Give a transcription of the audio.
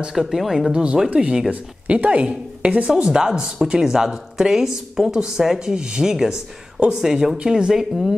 Que eu tenho ainda dos 8 GB. E tá aí, esses são os dados utilizados, 3.7 GB, ou seja, eu utilizei